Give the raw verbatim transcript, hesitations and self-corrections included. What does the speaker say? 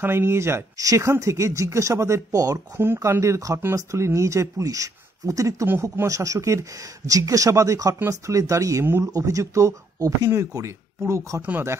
থানায় নিয়ে যায়। সেখান থেকে জিজ্ঞাসাবাদের পর খুন কাণ্ডের ঘটনাস্থলে নিয়ে যায় পুলিশ। অতিরিক্ত মহকুমা শাসকের জিজ্ঞাসাবাদে ঘটনাস্থলে দাঁড়িয়ে মূল অভিযুক্ত অভিনয় করে পুরো ঘটনা দেখা।